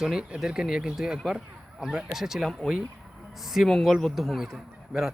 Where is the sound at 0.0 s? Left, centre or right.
Centre.